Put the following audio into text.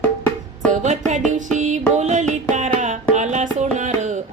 चौथ्या दिवशी बोलली तारा, आला सोनार.